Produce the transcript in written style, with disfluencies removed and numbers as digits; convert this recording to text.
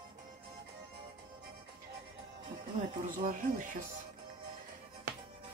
Так, ну, эту разложила сейчас.